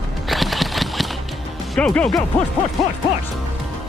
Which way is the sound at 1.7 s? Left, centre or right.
Centre.